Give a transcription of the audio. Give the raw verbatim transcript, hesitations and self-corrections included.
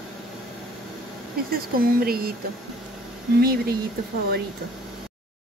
Este es como un brillito. Mi brillito favorito.